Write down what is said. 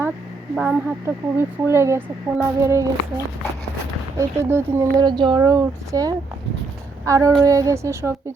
বাম হাতটা খুবই ফুলে গেছে, ফোনা বেড়ে গেছে। এই তো 2-3 দিন ধরে জ্বরও উঠছে, আরও রয়ে গেছে সব কিছু।